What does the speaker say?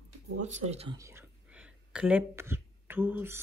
What's written here? Kleptus.